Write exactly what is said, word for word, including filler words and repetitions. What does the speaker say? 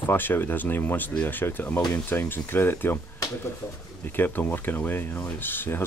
If I shouted his name once today, I shouted it a million times, and credit to him. He kept on working away, you know, it's, he has.